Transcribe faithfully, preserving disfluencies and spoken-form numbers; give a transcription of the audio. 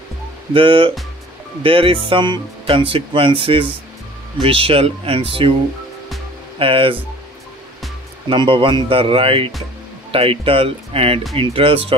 The there is some consequences which shall ensue as number one, the right, title and interest.